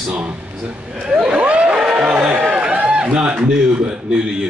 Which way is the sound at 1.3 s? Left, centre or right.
Right.